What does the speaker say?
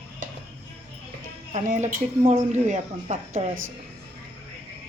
आणि याला पीठ मळून घेऊया आपण पातळ असं.